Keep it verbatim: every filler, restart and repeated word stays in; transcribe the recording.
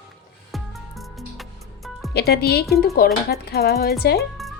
এটা দিয়েই কিন্তু গরম ভাত খাওয়া হয়ে যায়।